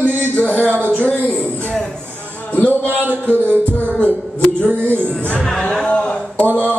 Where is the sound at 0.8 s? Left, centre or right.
Left.